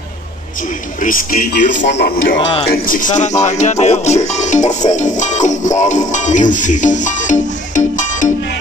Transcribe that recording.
Rizky Irfananda and 69 Project perform Gempar Music.